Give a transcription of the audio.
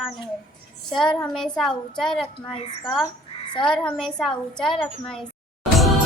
है। सर हमेशा ऊंचा रखना इसका, सर हमेशा ऊंचा रखना।